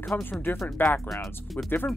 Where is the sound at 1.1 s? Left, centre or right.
Centre.